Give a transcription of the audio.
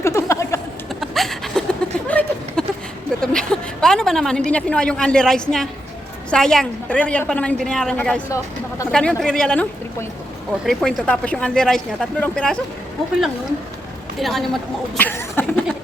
Gutom na agad. Gutom na. Paano ba naman? Hindi niya kinuha yung only rice niya. Sayang. 3 riyal pa naman yung binayaran niya, guys. Magkano yung 3 riyal ano? 3.2. Oh, 3.2. Tapos yung only rice niya, tatlo lang piraso. Okay lang yun. Kailangan niya maubos.